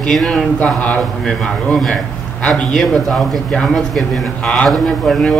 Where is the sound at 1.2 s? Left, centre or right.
Centre.